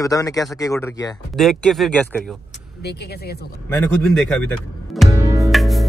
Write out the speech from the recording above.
बता मैंने कैसा केक ऑर्डर किया है, देख के फिर गेस करियो। देख के कैसे गेस होगा? मैंने खुद भी नहीं देखा अभी तक।